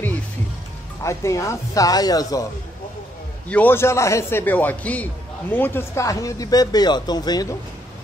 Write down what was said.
Grife. Aí tem as saias, ó. E hoje ela recebeu aqui muitos carrinhos de bebê, ó. Estão vendo?